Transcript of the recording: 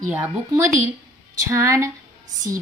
या बुकमधील छान सी.